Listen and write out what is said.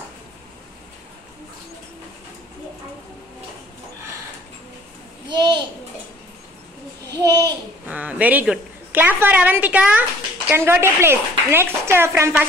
A. Hey. Very good. Clap for Avantika. Can go to your place. Next from first.